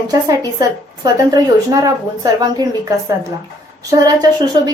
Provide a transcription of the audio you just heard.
यांच्यासाठी स्वतंत्र योजना राबवून सर्वांगीण विकास साधला. शहराच्या.